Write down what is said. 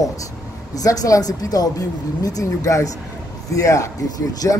His Excellency Peter Obi will be meeting you guys there. If you're German.